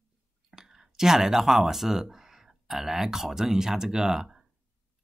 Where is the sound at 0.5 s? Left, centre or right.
Centre.